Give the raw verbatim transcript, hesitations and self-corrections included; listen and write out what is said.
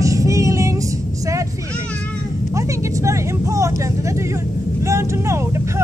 Feelings, sad feelings. I think it's very important that you learn to know the.